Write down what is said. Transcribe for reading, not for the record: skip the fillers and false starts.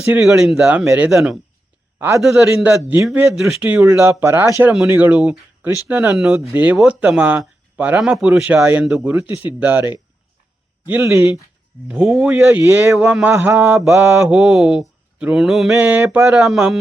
ಸಿರಿಗಳಿಂದ ಮೆರೆದನು. ಆದುದರಿಂದ ದಿವ್ಯ ದೃಷ್ಟಿಯುಳ್ಳ ಪರಾಶರ ಮುನಿಗಳು ಕೃಷ್ಣನನ್ನು ದೇವೋತ್ತಮ ಪರಮಪುರುಷ ಎಂದು ಗುರುತಿಸಿದ್ದಾರೆ. ಇಲ್ಲಿ ಭೂಯ ಏವ ಮಹಾಬಾಹೋ ಶೃಣು ಮೇ ಪರಮಂ.